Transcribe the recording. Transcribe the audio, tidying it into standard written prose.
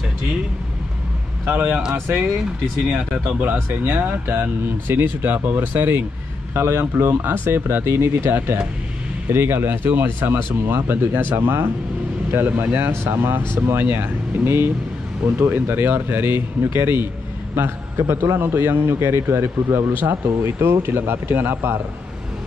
Jadi kalau yang AC di sini ada tombol AC-nya dan sini sudah power steering. Kalau yang belum AC berarti ini tidak ada. Jadi kalau yang itu masih sama semua, bentuknya sama, dalamannya sama semuanya. Ini untuk interior dari New Carry. Nah, kebetulan untuk yang New Carry 2021 itu dilengkapi dengan APAR.